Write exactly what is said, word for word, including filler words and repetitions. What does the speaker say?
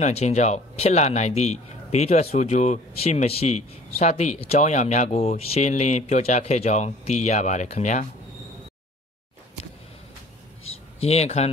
ခြင်းကြောင့်ဖြစ်လာနိုင်သည့်ဘေးထွက်ဆိုးကျိုးရှိမရှိစသည့်အကြောင်းအရာများကိုရှင်းလင်းပြောကြားခဲ့ကြောင်းသိရပါတယ်ခင်ဗျာ။ယင်းအခမ်း။